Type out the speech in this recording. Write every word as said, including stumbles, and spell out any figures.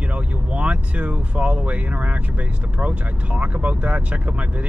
You know, you want to follow a interaction-based approach. I talk about that. Check out my video.